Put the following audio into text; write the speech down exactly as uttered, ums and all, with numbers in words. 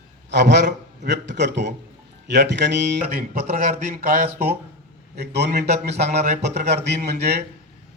आभार व्यक्त करतो. या ठिकाणी दिन, पत्रकार दिन काय असतो, एक दोन मिनिटात मी सांगणार आहे. पत्रकार दिन म्हणजे.